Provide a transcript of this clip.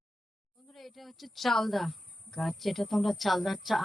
বন্ধুরা, এটা হচ্ছে চালদা গাছ, এটা তোমরা চালদা।